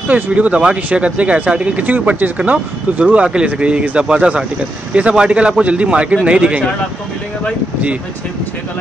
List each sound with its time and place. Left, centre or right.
0.1 s speech: right